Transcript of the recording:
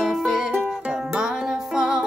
fifth, the minor fall.